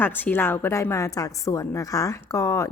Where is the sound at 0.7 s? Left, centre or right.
Left.